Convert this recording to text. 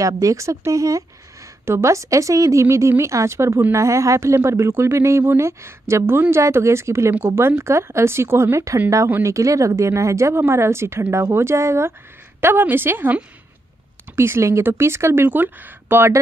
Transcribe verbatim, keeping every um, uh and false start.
आप देख सकते हैं। तो बस ऐसे ही धीमी धीमी आंच पर भुनना है, हाई फ्लेम पर बिल्कुल भी नहीं भुने। जब भुन जाए तो गैस की फ्लेम को बंद कर अलसी को हमें ठंडा होने के लिए रख देना है। जब हमारा अलसी ठंडा हो जाएगा तब हम इसे हम पीस लेंगे। तो पीस कर बिल्कुल पाउडर।